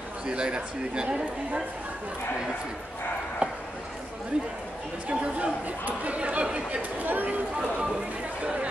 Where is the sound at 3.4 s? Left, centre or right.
Right.